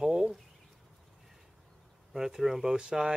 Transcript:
Hole. Run it through on both sides.